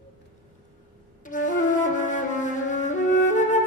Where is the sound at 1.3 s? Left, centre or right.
Left.